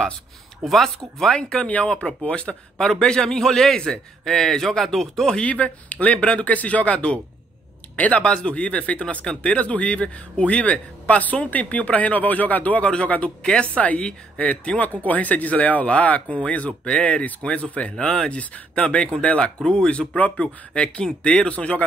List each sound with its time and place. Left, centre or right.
0.7 s speech: centre
1.3 s speech: centre
2.8 s speech: centre
4.2 s speech: centre
5.2 s speech: centre
5.5 s a man's voice: left
6.1 s speech: left
6.4 s a man's voice: left
8.2 s speech: left
9.2 s speech: centre
9.5 s a man's voice: left
12.8 s a man's voice: left
17.9 s speech: centre
18.4 s a man's voice: left